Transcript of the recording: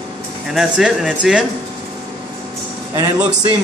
And that's it, and it's in. And it looks seamless.